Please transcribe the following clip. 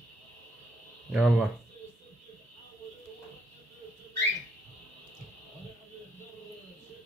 يلا.